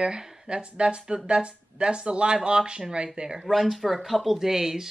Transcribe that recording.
That's the live auction right there. Runs for a couple days.